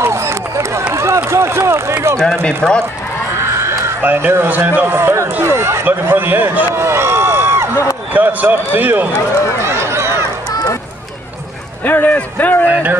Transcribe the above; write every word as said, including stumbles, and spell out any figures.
Gonna be brought. Landeros hands off the first, looking for the edge. Cuts upfield. There it is. There it is.